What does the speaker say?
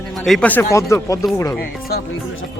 এই পাশে পদ্ম পুকুর হবে। হ্যাঁ, সব এগুলো সব।